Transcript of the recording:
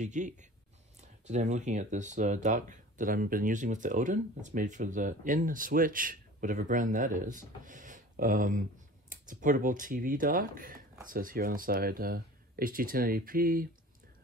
Geek. Today I'm looking at this dock that I've been using with the Odin. It's made for the InSwitch, whatever brand that is. It's a portable TV dock. It says here on the side, HD 1080p,